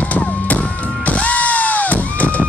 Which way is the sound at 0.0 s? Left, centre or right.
Left.